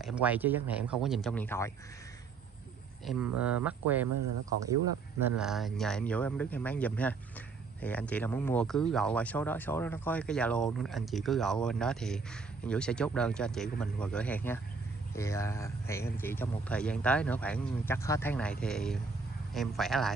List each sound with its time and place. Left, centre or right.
0.0 s speech: centre
3.1 s speech: centre
4.1 s speech: right
5.2 s speech: centre